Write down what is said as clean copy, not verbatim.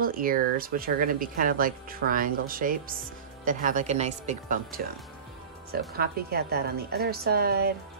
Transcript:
Ears, which are gonna be kind of like triangle shapes that have like a nice big bump to them. So copycat that on the other side.